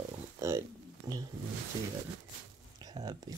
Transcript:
I just want to say that happy.